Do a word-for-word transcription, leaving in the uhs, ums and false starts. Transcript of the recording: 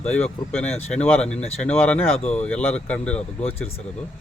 ದೈವ ಕೃಪೆನೇ ಶನಿವಾರ, ನಿನ್ನೆ ಶನಿವಾರನೇ ಅದು ಎಲ್ಲರೂ ಕಂಡಿರೋದು, ಗೋಚರಿಸಿರೋದು.